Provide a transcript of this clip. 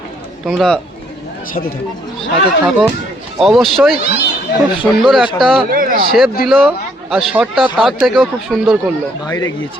তোমরা সাথে থাকো, সাথে থাকো। অবশ্যই খুব সুন্দর একটা শেপ দিল, আর শটটা তার থেকেও খুব সুন্দর করলো। বাইরে গিয়েছে।